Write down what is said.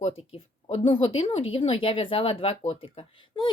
Котиків. Одну годину рівно я в'язала два котика. Ну.